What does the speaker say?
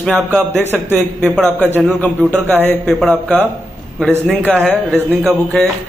इसमें आपका आप देख सकते हो एक पेपर आपका जनरल कंप्यूटर का है, एक पेपर आपका रीजनिंग का है, रीजनिंग का बुक है।